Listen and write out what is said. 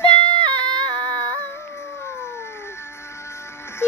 No!